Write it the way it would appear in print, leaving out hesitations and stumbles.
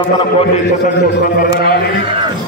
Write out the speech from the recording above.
పోటీ సిద్ధం చేసుకుని రావాలి.